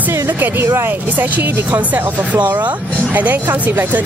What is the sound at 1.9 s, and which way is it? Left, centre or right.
Speech, right.